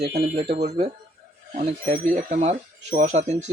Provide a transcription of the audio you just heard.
এখানে ব্লেডটা বসবে। অনেক হেভি একটা মাল, 7.25 ইঞ্চি।